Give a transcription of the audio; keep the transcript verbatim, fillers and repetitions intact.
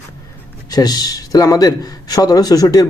শেষ। তাহলে আমাদের সতেরোশো চৌষট্টি।